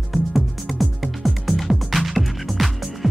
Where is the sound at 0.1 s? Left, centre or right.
Centre.